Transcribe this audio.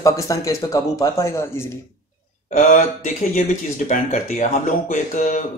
पाकिस्तान के इस पर काबू पा पाएगा इजीली? देखिए, ये भी चीज़ डिपेंड करती है। हम लोगों को एक